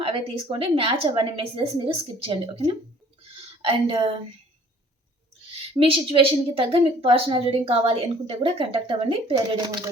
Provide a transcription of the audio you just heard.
అవే తీసుకోండి. మ్యాచ్ అవ్వని మెసేజెస్ మీరు స్కిప్ చేయండి. ఓకేనా? అండ్ మీ సిచ్యువేషన్కి తగ్గ మీకు పర్సనల్ రీడింగ్ కావాలి అనుకుంటే కూడా కాంటాక్ట్ అవ్వండి. పే రీడింగ్ ఉంటుంది.